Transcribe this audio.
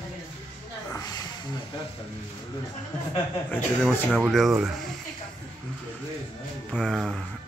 Ahí tenemos una boleadora. Para